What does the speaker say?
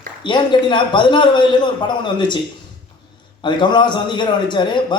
ஏன்னு கேட்டீங்கன்னா 16 வயதுலேருந்து ஒரு படம் ஒன்று வந்துச்சு. அது கமலஹாசன் வந்து ஹீரோ நடித்தார்.